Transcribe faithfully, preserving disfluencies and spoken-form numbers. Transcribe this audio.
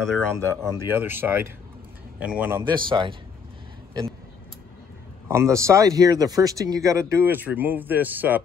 Another on the on the other side, and one on this side. And on the side here, the first thing you gotta do is remove this uh,